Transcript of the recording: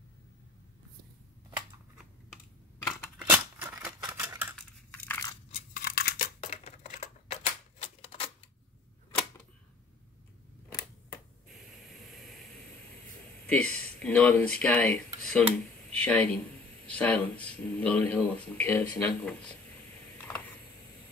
This northern sky, sun shining, silence and rolling hills and curves and angles.